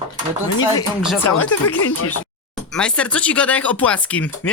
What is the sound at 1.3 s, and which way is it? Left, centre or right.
Speech, left.